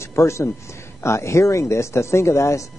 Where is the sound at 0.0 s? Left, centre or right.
Left.